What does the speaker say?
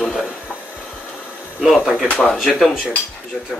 Non, t'inquiète pas, je t'aime, chérie, je t'aime.